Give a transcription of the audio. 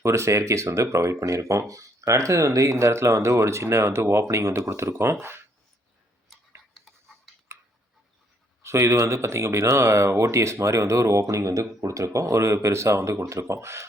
ஒரு ஸ்டேர்கேஸ் வந்து ப்ரொவைட் பண்ணியிருக்கோம். அடுத்தது வந்து இந்த இடத்துல வந்து ஒரு சின்ன வந்து ஓப்பனிங் வந்து கொடுத்துருக்கோம். ஸோ இது வந்து பார்த்திங்க அப்படின்னா ஓடிஎஸ் மாதிரி வந்து ஒரு ஓப்பனிங் வந்து கொடுத்துருக்கோம். ஒரு பெருசாக வந்து கொடுத்துருக்கோம்.